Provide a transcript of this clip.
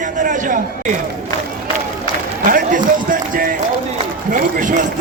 राजा आळंदी संस्थांचे प्रमुख विश्वस्त.